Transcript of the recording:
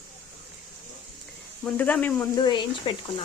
ముందుగా మేము ముందు వేయించి పెట్టుకున్నాం.